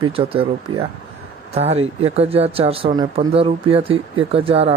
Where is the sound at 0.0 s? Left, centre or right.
Centre.